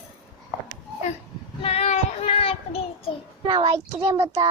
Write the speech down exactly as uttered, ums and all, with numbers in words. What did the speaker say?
நான் நான் எப்படி இருக்கேன்? நான் வைக்கிறேன் பார்த்தா.